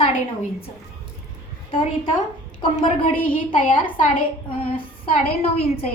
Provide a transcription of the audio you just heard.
9.5 inch. तर इथं कंबरघडी ही तयार 9.5 इंच.